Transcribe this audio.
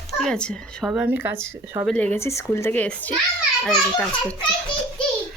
ঠিক আছে, সবে আমি কাজ সবে লেগেছি, স্কুল থেকে এসেছি আর এই যে কাজ করছি।